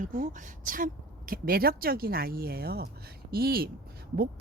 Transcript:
참 매력적인 아이예요. 이 목.